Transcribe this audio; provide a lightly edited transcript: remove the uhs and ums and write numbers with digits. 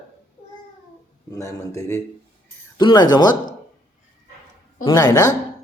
नाही म्हणते रे, तुला नाही जमत नाही ना?